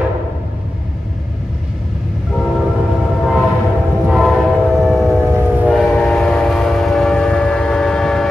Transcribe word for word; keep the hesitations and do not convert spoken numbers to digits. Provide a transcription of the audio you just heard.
(no speech)